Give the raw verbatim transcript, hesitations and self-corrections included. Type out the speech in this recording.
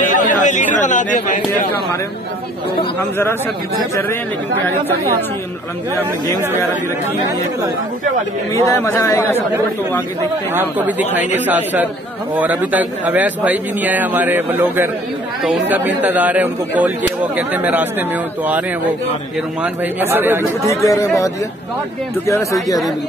Leader बना दिया हमारे, तो हम जरा सा पीछे चल रहे हैं, लेकिन तैयारी चल रही है अच्छी। अल्हम्दुलिल्लाह हमने गेम्स वगैरह भी रखी हुई है, तो उम्मीद है मजा आएगा सबको। तो आगे देखते हैं, आपको भी दिखाएंगे साथ साथ। और अभी तक अवैस भाई भी नहीं आए हमारे ब्लॉगर, तो उनका भी इंतजार है। उनको कॉल किया, वो कहते हैं मैं रास्ते में हूँ, तो आ रहे हैं वो। ये रुमान भाई भी हमारे आगे। ठीक कह रहे हैं बात, ये जो कह रहे हैं सही कह रहे हैं।